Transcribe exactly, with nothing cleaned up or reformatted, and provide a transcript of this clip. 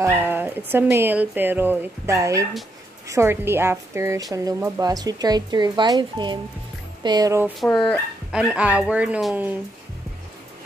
Uh, it's a male, pero it died shortly after siyang lumabas. We tried to revive him, pero for an hour nung